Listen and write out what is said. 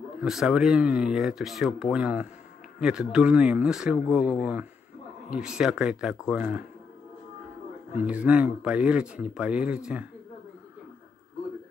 Но со временем я это все понял. Это дурные мысли в голову и всякое такое. Не знаю, поверите, не поверите.